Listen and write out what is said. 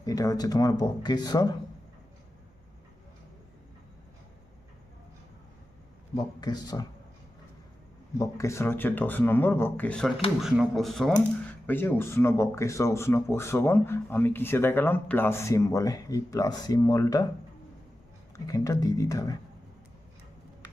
এটা হচ্ছে তোমার বক্রেশ্বর, বক্রেশ্বর, বক্রেশ্বর হচ্ছে 10 নম্বর। বক্রেশ্বর কি উষ্ণ প্রস্রবণ হয়েছে, উষ্ণ বক্রেশ্বর উষ্ণ প্রস্রবণ। আমি কিসে দেখালাম? প্লাস সিম্বলে। এই প্লাস সিম্বলটা এখানটা দিয়ে দিতে হবে।